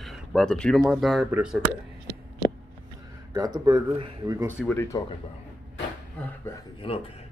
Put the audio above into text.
About to cheat on my diet, but it's okay. Got the burger, and we're gonna see what they talking about. All right, back again, okay.